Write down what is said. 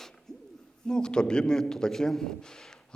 Ну, хто бідний, то таке.